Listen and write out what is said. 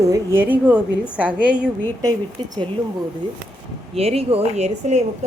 எரிகோவில் சகேயு வீட்டை விட்டுச் செல்லும்போது, எரிகோ எருசலேமுக்கு.